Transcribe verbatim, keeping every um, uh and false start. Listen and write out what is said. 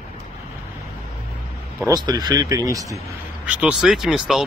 Просто решили перенести. Что с этими столбами?